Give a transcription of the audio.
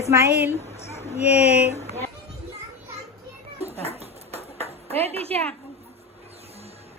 Smile ये. ए दिशा.